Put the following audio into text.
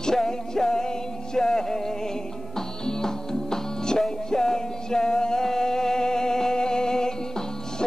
Chain, chain, chain. Chain, chain, chain.